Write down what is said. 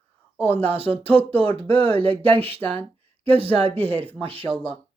Ondan sonra doktor böyle gençten güzel bir herif maşallah.